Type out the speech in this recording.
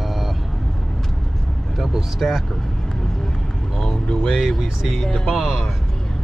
Double stacker. Along the way we see the pond.